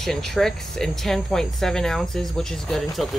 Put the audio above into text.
And Trix in 10.7 ounces, which is good until